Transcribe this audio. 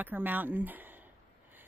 Mountain.